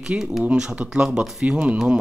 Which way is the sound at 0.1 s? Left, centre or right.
Right.